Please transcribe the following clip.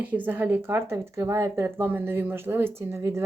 І взагалі карта відкриває перед вами нові можливості, нові двері.